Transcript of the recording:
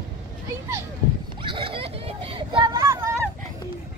Ya vamos.